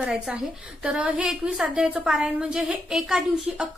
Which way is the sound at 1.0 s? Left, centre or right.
Right.